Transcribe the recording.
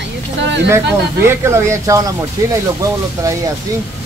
Y me confié que lo había echado en la mochila y los huevos los traía así.